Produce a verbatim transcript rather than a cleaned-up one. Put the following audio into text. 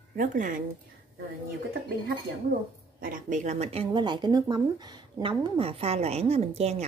Rất là nhiều cái topping hấp dẫn luôn. Và đặc biệt là mình ăn với lại cái nước mắm nóng mà pha loãng mình chan ngập.